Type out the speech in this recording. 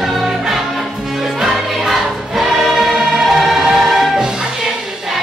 There's gotta be hell to pay.